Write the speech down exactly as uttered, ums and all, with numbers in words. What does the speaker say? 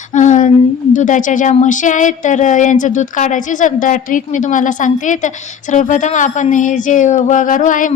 दुधाच्या ज्या म्हशी आहेत, तर यांचं दूध काढायची सुद्धा ट्रिक मी तुम्हाला सांगते. तर सर्वप्रथम आपण हे जे वगारू आहे.